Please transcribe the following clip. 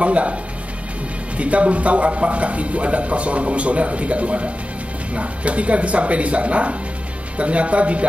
Enggak. Kita belum tahu apakah itu ada seorang komisioner atau tidak, belum ada. Nah, ketika disampai di sana, ternyata di